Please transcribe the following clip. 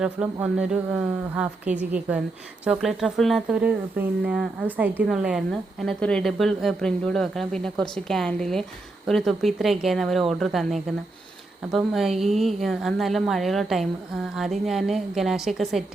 ട്രഫിളും ഒന്നൊരു half kg കേക്കുമായിരുന്നു. Chocolate ട്രഫിളിനകത്തവർ പിന്നെ അത് സൈറ്റിൽ നിന്നുള്ളതായിരുന്നു. അതിനകത്തൊരു എഡിബിൾ പ്രിന്റ് കൂടെ വെക്കണം. പിന്നെ കുറച്ച് ക്യാൻഡിൽ, ഒരു തൊപ്പി, ഇത്രയൊക്കെയായിരുന്നു അവർ ഓർഡർ തന്നേക്കുന്നത്. അപ്പം അന്ന് നല്ല മഴയുള്ള ടൈം. ആദ്യം ഞാൻ ഗനാശയൊക്കെ സെറ്റ്.